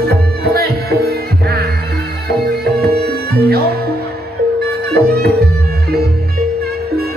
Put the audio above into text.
Yo.